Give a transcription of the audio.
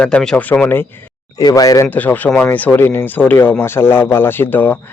আমি সবসময় নেই। এই বাইরে তো সবসময় আমি সরি নিই, সরিও মাশাল্লাহ বালা সিদ্ধ।